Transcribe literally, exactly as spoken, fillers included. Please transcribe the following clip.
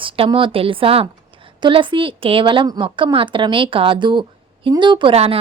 ఇష్టమో తెలుసా? తులసి కేవలం మొక్క మాత్రమే కాదు, హిందూ పురాణ.